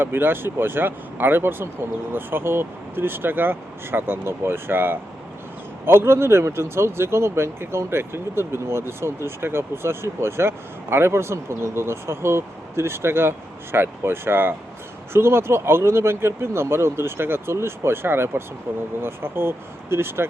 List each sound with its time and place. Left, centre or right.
0.0 s speech: right